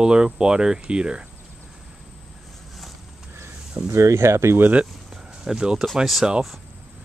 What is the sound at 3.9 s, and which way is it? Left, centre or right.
Speech, right.